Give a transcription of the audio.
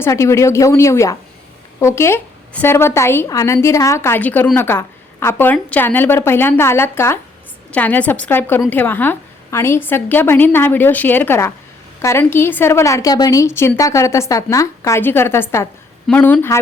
साठी व्हिडिओ घेऊन येऊया. ओके, सर्व ताई आनंदी राहा, काळजी करू नका. आपण चॅनलवर पहिल्यांदा आलात का, चॅनल सबस्क्राईब करून ठेवा हां, आणि सगळ्या बहिणींना हा व्हिडिओ शेअर करा, कारण की सर्व लाडक्या बहिणी चिंता करत असतात ना, काळजी करत असतात, म्हणून हा.